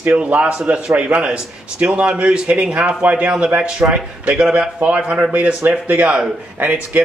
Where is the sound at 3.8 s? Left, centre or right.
Right.